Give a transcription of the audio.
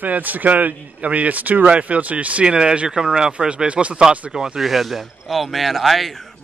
Fence, kind of, I mean, it's to right field, so you're seeing it as you're coming around first base. What's the thoughts that are going through your head then? Oh, man, I